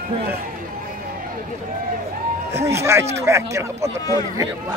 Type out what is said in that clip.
The guy's cracking up on the podium.